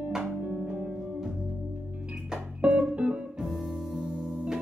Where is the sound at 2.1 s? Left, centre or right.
Centre.